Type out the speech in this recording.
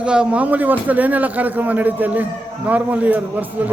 ಈಗ ಮಾಮೂಲಿ ವರ್ಷದಲ್ಲಿ ಏನೆಲ್ಲ ಕಾರ್ಯಕ್ರಮ ನಡೀತೆ ಅಲ್ಲಿ, ನಾರ್ಮಲ್ ಇಯರ್ ವರ್ಷದಲ್ಲಿ?